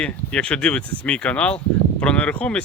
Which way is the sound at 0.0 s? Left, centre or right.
Centre.